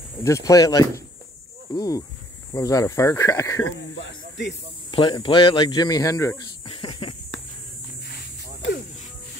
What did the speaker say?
Just play it like, ooh, what was that, a firecracker? Play it like Jimi Hendrix.